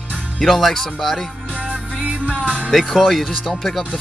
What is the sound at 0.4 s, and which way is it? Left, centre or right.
Speech, centre.